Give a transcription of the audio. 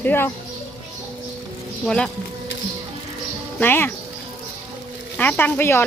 ซื้อเอา หมดละ ไหนอ่ะ หาตังค์ไปหยอด